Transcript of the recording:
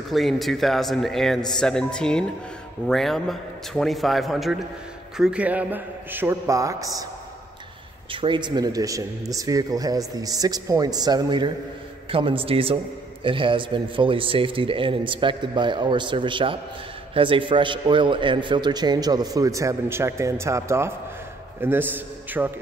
Clean 2017 Ram 2500 Crew Cab Short Box Tradesman Edition. This vehicle has the 6.7 liter Cummins diesel. It has been fully safetied and inspected by our service shop. Has a fresh oil and filter change. All the fluids have been checked and topped off. And this truck